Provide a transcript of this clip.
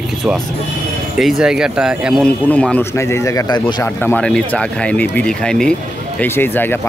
কিছু আছে। এই জায়গাটা এমন কোনো মানুষ নাই যে এই জায়গাটায় বসে আড্ডা মারেনি, চা খায়নি, বিড়ি খায়নি। এই সেই জায়গা।